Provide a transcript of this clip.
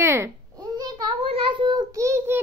କେଁ?